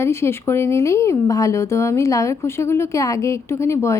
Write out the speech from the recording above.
শেষ করে নিলেই ভালো। তো আমি লাউয়ের খোসাগুলোকে আগে একটুখানি বয়েল।